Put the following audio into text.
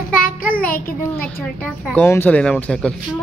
Cycle लेके दूंगा छोटा सा। कौन सा लेना मोटरसाइकिल?